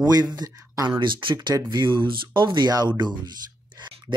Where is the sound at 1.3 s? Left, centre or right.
Right.